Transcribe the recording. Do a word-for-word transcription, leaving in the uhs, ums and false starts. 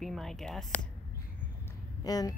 Be my guess. And